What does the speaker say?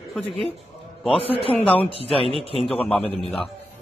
솔직히 머스탱다운 디자인이 개인적으로 마음에 듭니다.